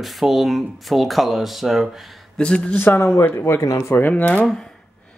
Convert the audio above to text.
Full colors. So this is the design I'm working on for him now.